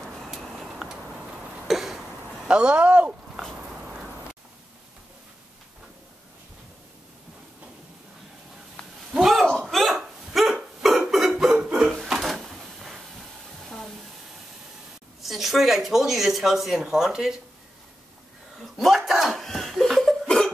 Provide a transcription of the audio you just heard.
Hello? Whoa! It's a trick. I told you this house isn't haunted. What the?